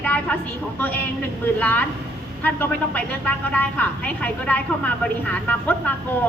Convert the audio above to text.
ได้ภาษีของตัวเอง10,000 ล้าน ท่านก็ไม่ต้องไปเลือกตั้งก็ได้ค่ะ ให้ใครก็ได้เข้ามาบริหารมาคดมาโกง